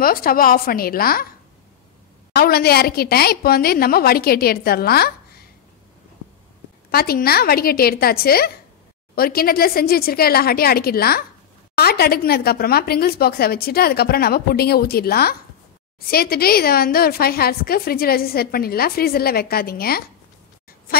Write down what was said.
ஸ்டவ்வை ஆஃப் பண்ணிடலாம். ஸ்டவ்லேருந்து இறக்கிட்டேன். இப்போ வந்து நம்ம வடிகட்டி எடுத்துடலாம். பார்த்திங்கன்னா வடிகட்டி எடுத்தாச்சு. ஒரு கிண்ணத்தில் செஞ்சு வச்சுருக்க எல்லா ஹாட்டியும் அடுக்கிடலாம். ஹாட் அடுக்குனதுக்கப்புறமா பிரிங்கிள்ஸ் பாக்ஸை வச்சுட்டு அதுக்கப்புறம் நம்ம புட்டிங்கை ஊற்றிடலாம். சேர்த்துட்டு இதை வந்து ஒரு 5 ஹவர்ஸ்க்கு ஃப்ரிட்ஜில் வச்சு செட் பண்ணிடலாம். ஃப்ரீசரில் வைக்காதீங்க. 5